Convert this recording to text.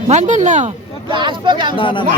মানবেন না? না না।